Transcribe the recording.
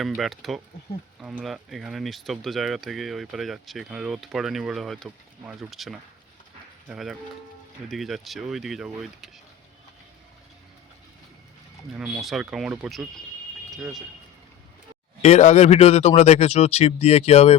ব্যর্থ। আমরা এখানে নিস্তব্ধ জায়গা থেকে ওই পারে যাচ্ছি। এখানে রোদ পড়েনি বলে হয়তো মাছ উঠছে না। দেখা যাক, ওইদিকে যাচ্ছি, ওইদিকে যাবো, ওইদিকে। এখানে মশার কামড় প্রচুর, ঠিক আছে। এর আগের ভিডিওতে তোমরা দেখেছো ছিপ দিয়ে কিভাবে।